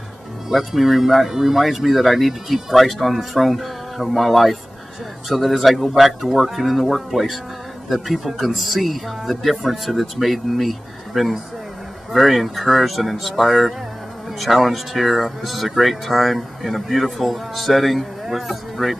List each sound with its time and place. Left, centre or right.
0.5 s speech: centre